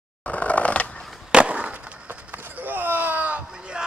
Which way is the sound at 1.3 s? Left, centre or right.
Centre.